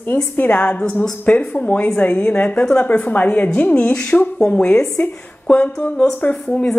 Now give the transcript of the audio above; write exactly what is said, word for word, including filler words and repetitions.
Inspirados nos perfumões aí, né? Tanto na perfumaria de nicho, como esse, quanto nos perfumes.